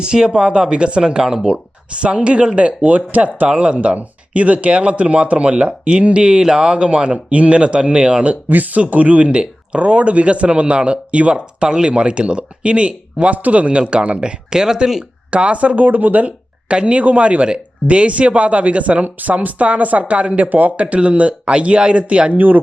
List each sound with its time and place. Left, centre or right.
0.0 s speech: centre
1.5 s speech: right
8.4 s speech: right; by 15.0 s centre
15.3 s speech: right
16.6 s speech: right
20.9 s speech: right
22.4 s speech: right